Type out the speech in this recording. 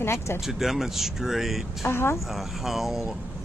Connected. To demonstrate how.